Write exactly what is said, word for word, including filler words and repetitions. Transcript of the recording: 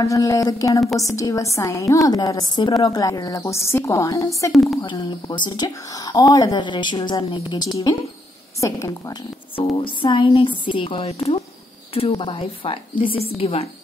ക്വാഡ്രന്റിൽ ഏതൊക്കെയാണ് പോസിറ്റീവ്? സൈനും അതിന്റെ റെസിപ്രോക്കൽ ആയിട്ടുള്ള കൊസിക്കോ ആണ് second ക്വാഡ്രന്റിൽ positive. All other ratios are negative in second quadrant. So sine x equal to two by five. This is given.